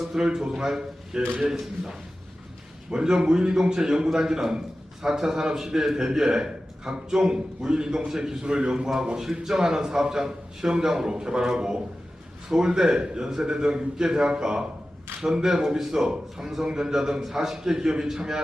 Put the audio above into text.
클러스터를 조성할 계획에 있습니다. 먼저 무인이동체 연구단지는 4차 산업시대에 대비해 각종 무인이동체 기술을 연구하고 실증하는 사업장 시험장으로 개발하고 서울대, 연세대 등 6개 대학과 현대모비스, 삼성전자 등 40개 기업이 참여한.